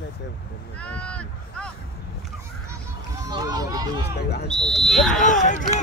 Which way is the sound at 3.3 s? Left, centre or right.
Centre.